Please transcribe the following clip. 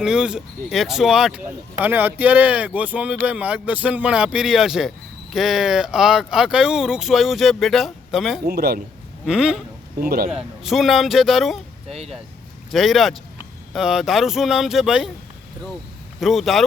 News 108 અને અત્યારે ગોસ્વામીભાઈ માર્ગદર્શન પણ આપી રહ્યા છે કે આ કયું વૃક્ષ વાવ્યું છે બેટા તમે? ઉમરાનું. હમ? ઉમરાનું. શું નામ છે તારું? જયરાજ. જયરાજ. તારું શું નામ છે ભાઈ? ધ્રુવ. ધ્રુવ. તારું?